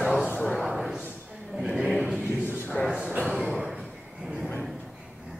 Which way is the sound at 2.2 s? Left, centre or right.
Right.